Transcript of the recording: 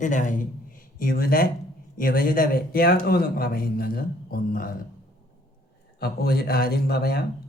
ഇതിനായി ഇവിടെ ഇവരുടെ വ്യത്യാസമെന്ന് പറയുന്നത് ഒന്നാണ്. അപ്പോൾ ഒരു കാര്യം പറയാം.